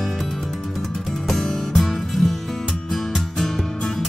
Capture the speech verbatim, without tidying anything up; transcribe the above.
(no speech)